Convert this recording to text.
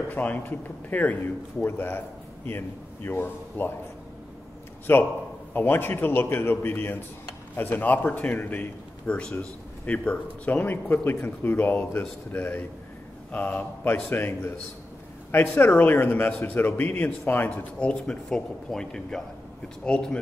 Trying to prepare you for that in your life. So I want you to look at obedience as an opportunity versus a burden. So let me quickly conclude all of this today by saying this. I had said earlier in the message that obedience finds its ultimate focal point in God. Its ultimate